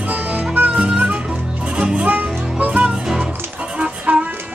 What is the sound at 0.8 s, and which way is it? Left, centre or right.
Music, right.